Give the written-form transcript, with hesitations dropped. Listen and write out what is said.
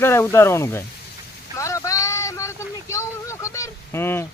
કરે ઉતારવાનું કઈ? મારો ભાઈ, મારે તમને કેવું શું ખબર? હમ.